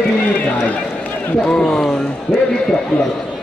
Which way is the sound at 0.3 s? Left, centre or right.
Left.